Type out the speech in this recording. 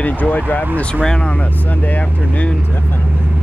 Enjoy driving this around on a Sunday afternoon. Definitely.